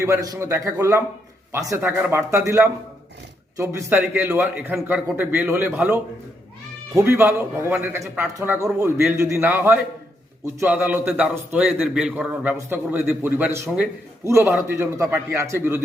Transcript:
পরিবারের সঙ্গে দেখা করলাম, পাশে থাকার বার্তা দিলাম। 24 তারিখে লোয়ার এখানকার কোর্টে বেল হলে ভালো, খুবই ভালো। ভগবানের কাছে প্রার্থনা করবো, ওই বেল যদি না হয় উচ্চ আদালতে দ্বারস্থ হয়ে এদের বেল করানোর ব্যবস্থা করবো। এদের পরিবারের সঙ্গে পুরো ভারতীয় জনতা পার্টি আছে, বিরোধী।